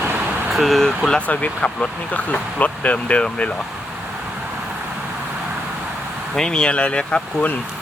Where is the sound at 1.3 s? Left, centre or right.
Left.